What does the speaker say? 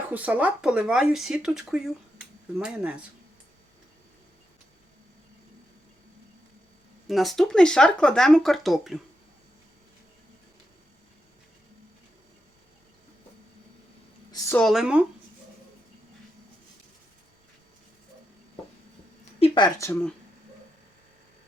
У салат поливаю сіточкою з майонезу. В наступний шар кладемо картоплю. Солимо і перчимо.